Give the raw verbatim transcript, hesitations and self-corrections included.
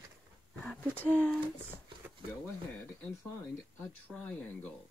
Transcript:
Happy dance. Go ahead and find a triangle.